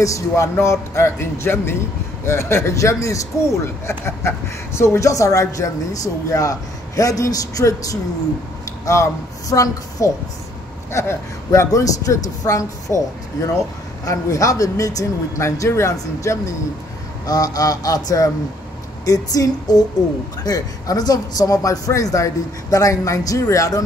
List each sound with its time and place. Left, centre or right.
0.0 s a woman's voice: left
10.9 s a woman's voice: left
14.0 s a man's voice: left
17.3 s a man's voice: left